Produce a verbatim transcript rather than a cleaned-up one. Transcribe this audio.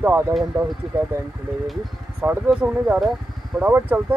तो आधा घंटा हो चुका है बैंक खुले हुए भी, साढ़े दस होने जा रहा है। फटाफट चलते हैं।